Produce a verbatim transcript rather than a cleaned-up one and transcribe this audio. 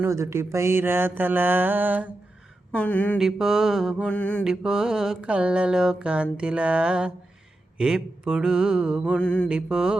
నుదుటిపై రాతలా, ఉండిపో ఉండిపో కళ్ళలో కాంతిలా, ఎప్పుడు ఉండిపో.